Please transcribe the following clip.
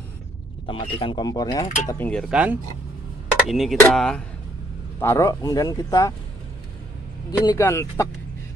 Kita matikan kompornya, kita pinggirkan. Ini kita taruh, kemudian kita ginikan, tek.